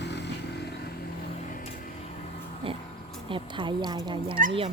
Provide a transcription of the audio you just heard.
แอบถ่ายยายค่ะยายไม่ยอม